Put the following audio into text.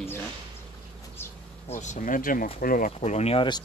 O să mergem acolo la colonia.